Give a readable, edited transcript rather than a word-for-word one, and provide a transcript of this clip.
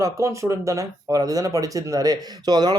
Account student தானே, அவர் அதுதானே படிச்சிருந்தாரு. So அதனால.